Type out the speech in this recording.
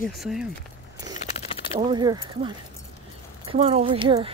Yes, I am. Over here. Come on. Come on over here.